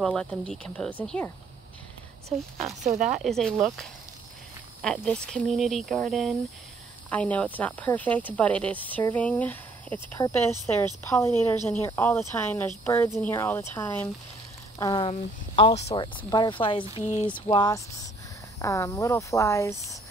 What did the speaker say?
I'll let them decompose in here. So yeah, so that is a look at this community garden. I know it's not perfect, but it is serving its purpose. There's pollinators in here all the time. There's birds in here all the time. All sorts, butterflies, bees, wasps, little flies.